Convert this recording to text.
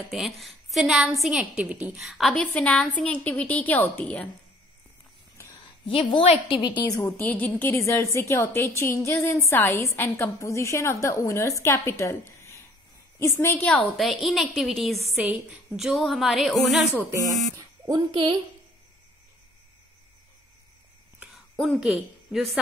हैं financing activity. अब ये फाइनेंसिंग एक्टिविटी क्या होती है? ये वो एक्टिविटीज होती है जिनके रिजल्ट से क्या होते हैं, changes in size and composition of the owners capital. इसमें क्या होता है, इन एक्टिविटीज से जो हमारे ओनर्स होते हैं उनके जो